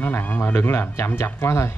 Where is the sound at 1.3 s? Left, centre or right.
Left.